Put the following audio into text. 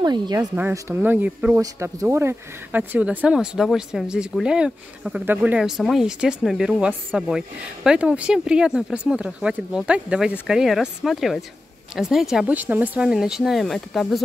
И я знаю, что многие просят обзоры отсюда. Сама с удовольствием здесь гуляю, а когда гуляю сама, естественно, беру вас с собой. Поэтому всем приятного просмотра, хватит болтать, давайте скорее рассматривать. Знаете, обычно мы с вами начинаем этот обзор.